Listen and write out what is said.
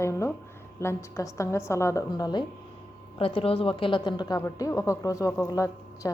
టైంలో లంచ్ ఖచ్చితంగా సలాడ్ ఉండాలి. ప్రతిరోజు ఒకేలా తినరు కాబట్టి ఒక్కొక్క రోజు ఒక్కొక్కలా.